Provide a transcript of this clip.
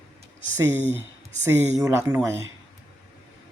4 4 อยู่หลักหน่วย